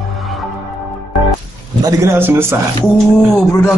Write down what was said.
Daddy, good afternoon, sir. Oh, brother.